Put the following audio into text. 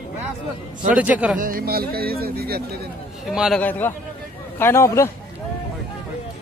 सड चेक करा. हे मालक हे घेतले त्यांनी. हे मालक आहेत का? काय नाव आपलं?